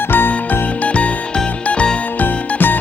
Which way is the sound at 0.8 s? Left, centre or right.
Left.